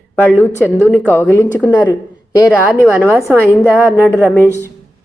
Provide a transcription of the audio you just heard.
వాళ్ళు చందుని కౌగిలించుకున్నారు. ఏ రా, నీ వనవాసం అయిందా అన్నాడు రమేష్.